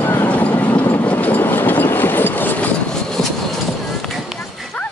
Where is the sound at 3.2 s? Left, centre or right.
Centre.